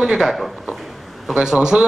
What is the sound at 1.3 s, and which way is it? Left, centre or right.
Speech, centre.